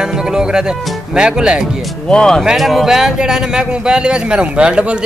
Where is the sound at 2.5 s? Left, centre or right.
Centre; by 5.0 s right.